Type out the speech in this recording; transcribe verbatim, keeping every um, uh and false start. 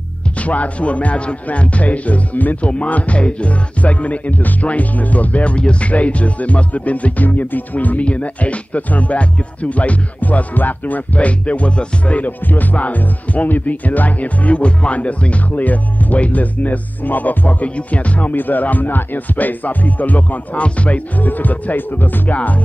Try to imagine fantasias, mental mind pages, segmented into strangeness or various stages. It must have been the union between me and the eight. To turn back, it's too late. Plus laughter and fate. There was a state of pure silence. Only the enlightened few would find us in clear weightlessness. Motherfucker, you can't tell me that I'm not in space. I peeped a look on time's face and took a taste of the sky.